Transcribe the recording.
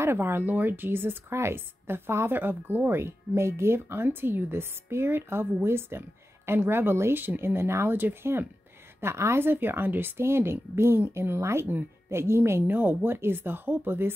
Of our Lord Jesus Christ, the Father of glory, may give unto you the spirit of wisdom and revelation in the knowledge of him, the eyes of your understanding being enlightened, that ye may know what is the hope of his